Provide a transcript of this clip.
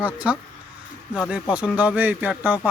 বাচ্চা যাদের পছন্দ হবে এই পেয়ারটাও।